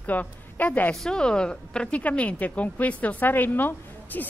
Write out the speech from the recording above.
E adesso praticamente con questo Saremmo ci